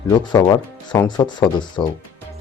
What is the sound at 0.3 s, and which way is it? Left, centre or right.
Speech, centre.